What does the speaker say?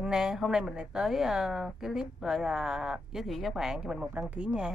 Nè, hôm nay mình lại tới cái clip gọi là giới thiệu với các bạn cho mình một đăng ký nha.